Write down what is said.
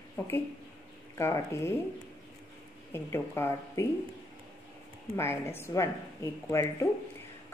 Okay, cot A into cot B minus 1 equal to.